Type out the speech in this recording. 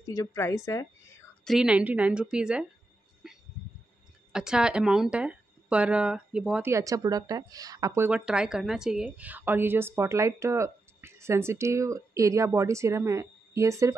इसकी जो प्राइस है 399 रुपीज़ है। अच्छा अमाउंट है, पर ये बहुत ही अच्छा प्रोडक्ट है, आपको एक बार ट्राई करना चाहिए। और ये जो spotlight sensitive area body serum है, ये सिर्फ